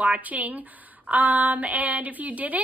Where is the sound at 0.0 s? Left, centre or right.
Right.